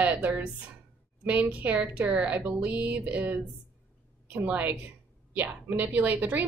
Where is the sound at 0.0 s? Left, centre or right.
Right.